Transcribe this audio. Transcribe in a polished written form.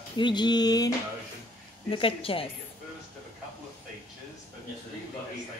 Eugene, look at Chess.